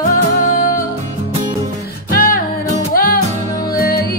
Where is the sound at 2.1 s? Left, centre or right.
Left.